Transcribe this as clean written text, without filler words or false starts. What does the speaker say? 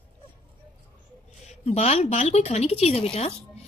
बाल बाल कोई खाने की चीज है बेटा?